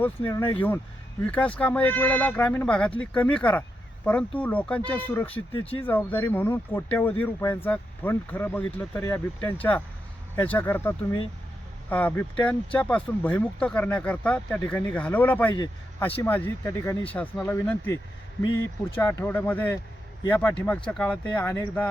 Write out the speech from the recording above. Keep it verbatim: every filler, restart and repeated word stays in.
ठोस निर्णय घेऊन विकास कामं एक वेळेला ग्रामीण भागातली कमी करा, परंतु लोकांच्या सुरक्षिततेची जबाबदारी म्हणून कोट्यवधी रुपयांचा फंड खरं बघितलं तर या बिबट्यांच्या याच्याकरता तुम्ही अ, बिबट्यांच्यापासून भयमुक्त करण्याकरता त्या ठिकाणी घालवला पाहिजे, अशी माझी त्या ठिकाणी शासनाला विनंती आहे. मी पुढच्या आठवड्यामध्ये या पाठीमागच्या काळात ते अनेकदा.